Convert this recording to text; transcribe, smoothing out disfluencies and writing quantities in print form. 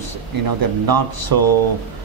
You know, they're not so.